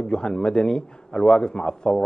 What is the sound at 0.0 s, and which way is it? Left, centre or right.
Speech, left.